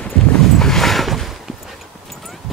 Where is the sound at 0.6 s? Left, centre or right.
Centre.